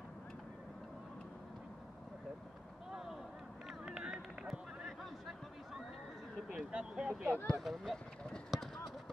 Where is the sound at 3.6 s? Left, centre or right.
Centre.